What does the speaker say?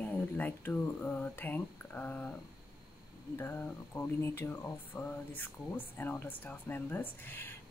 I would like to thank the coordinator of this course and all the staff members.